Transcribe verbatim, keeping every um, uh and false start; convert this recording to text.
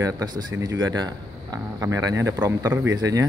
Atas terus ini juga ada uh, kameranya, ada prompter biasanya.